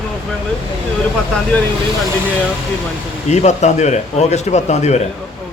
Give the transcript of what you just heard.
Offer ഞങ്ങൾ ഒരു 10-ാം തീയതി വരെയും കൂടി കണ്ടിന്യൂ ചെയ്യാൻ തീരുമാനിച്ചിട്ടുണ്ട്. ഈ 10-ാം തീയതി വരെ, ഓഗസ്റ്റ് 10-ാം തീയതി വരെ.